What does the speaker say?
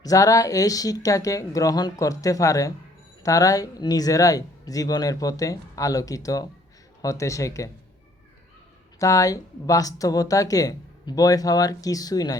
যারা এই শিক্ষাকে গ্রহণ করতে পারে, তারাই নিজেরাই জীবনের পথে আলোকিত হতে শেখে। তাই বাস্তবতাকে ভয় পাওয়ার কিছুই নাই।